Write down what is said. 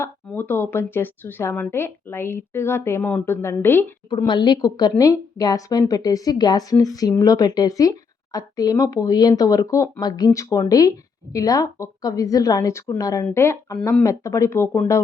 మూత ఓపెన్ చేసి చూసామంటే లైట్గా తేమ ఉంటుందండి. ఇప్పుడు మళ్ళీ కుక్కర్ని గ్యాస్ పైన పెట్టేసి గ్యాస్ని సిమ్లో పెట్టేసి ఆ తేమ పోయేంత వరకు మగ్గించుకోండి. ఇలా ఒక్క విజిల్ రానిచ్చుకున్నారంటే అన్నం మెత్తబడిపోకుండా.